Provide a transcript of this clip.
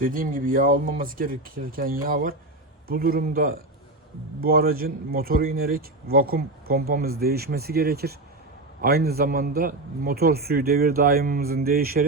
Dediğim gibi yağ olmaması gerekirken yağ var. Bu durumda bu aracın motoru inerek vakum pompamız değişmesi gerekir. Aynı zamanda motor suyu devir daimimizin değişerek.